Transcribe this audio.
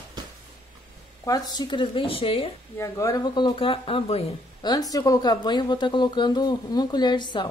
4 xícaras bem cheias. E agora eu vou colocar a banha. Antes de eu colocar a banha, eu vou estar colocando uma colher de sal.